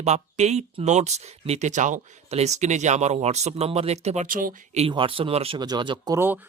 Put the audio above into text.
বা paid notes নিতে চাও, তাহলে স্ক্রিনে যে আমার হোয়াটসঅ্যাপ নম্বর দেখতে পাচ্ছ, এই হোয়াটসঅ্যাপ নম্বরের সঙ্গে যোগাযোগ করো।